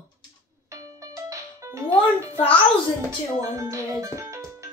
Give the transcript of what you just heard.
1,200.